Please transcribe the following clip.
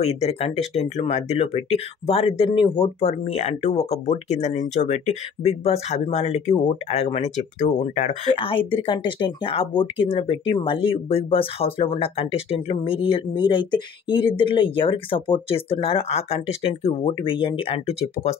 ఇద్దరు కంటెస్టెంట్లు మధ్యలో పెట్టి వారిద్దరిని vote for me అంటూ ఒక బోర్డు కింద నించోబెట్టి బిగ్ బాస్ అభిమానులకి ఓట్ అడగమని చెప్తూ ఉంటాడు. ఆ ఇద్దరు కంటెస్టెంట్ని ఆ బోర్డు కింద పెట్టి మళ్ళీ బిగ్ బాస్ హౌస్లో ఉన్న కంటెస్టెంట్లు మీరైతే వీరిద్దరిలో ఎవరికి సపోర్ట్ చేస్తున్నారో ఆ కంటెస్టెంట్కి ఓటు వేయండి అంటూ చెప్పుకొస్తారు.